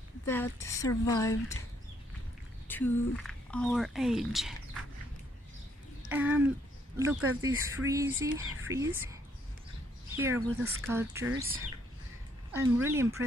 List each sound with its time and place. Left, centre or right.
0.2 s a woman's voice: centre
2.7 s speech: centre
6.0 s speech: centre
11.2 s speech: right
12.4 s speech: centre